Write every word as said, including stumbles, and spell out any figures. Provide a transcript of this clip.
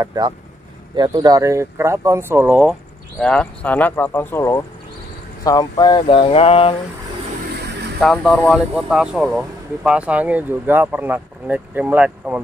Badak, yaitu dari Keraton Solo ya, sana Keraton Solo sampai dengan kantor Wali Kota Solo dipasangi juga pernak-pernik Imlek, teman.